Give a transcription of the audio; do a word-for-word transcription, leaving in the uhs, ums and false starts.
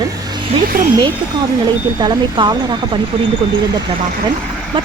விழுப்புரம் மேற்கு காவல் நிலையத்தில் தலைமை காவலராக பணிபுரிந்து கொண்டிருந்த பிரபாகரன்.